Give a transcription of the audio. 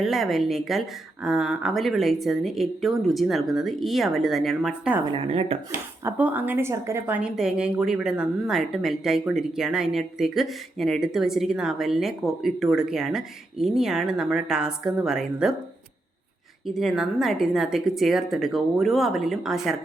വെള്ള അവലിനേക്കാൾ അവൽ വിളയിച്ചതിന് ഏറ്റവും രുചി നൽകുന്നത് ഈ അവൽ തന്നെയാണ്, മട്ട അവലാണ് കേട്ടോ. അപ്പോൾ അങ്ങനെ ശർക്കര പാനിയും തേങ്ങയും കൂടി ഇവിടെ നന്നായിട്ട് മെൽറ്റായിക്കൊണ്ടിരിക്കുകയാണ്. അതിനകത്തേക്ക് ഞാൻ എടുത്തു വെച്ചിരിക്കുന്ന അവലിനെ ഇട്ട് കൊടുക്കുകയാണ്. ഇനിയാണ് നമ്മുടെ ടാസ്ക് എന്ന് പറയുന്നത്. ഇതിനെ നന്നായിട്ട് ഇതിനകത്തേക്ക് ചേർത്തെടുക്കുക. ഓരോ അവലിലും ആ ശർക്കര.